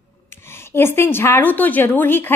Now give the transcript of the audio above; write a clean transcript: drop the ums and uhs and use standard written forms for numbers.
इस दिन झाड़ू तो जरूर ही।